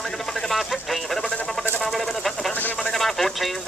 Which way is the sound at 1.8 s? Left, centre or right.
Centre.